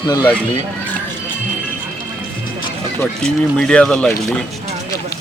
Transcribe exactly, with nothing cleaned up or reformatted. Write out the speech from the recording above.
ನಲ್ಲಾಗಲಿ ಅಥವಾ T V ಮೀಡಿಯಾದಲ್ಲಾಗಲಿ.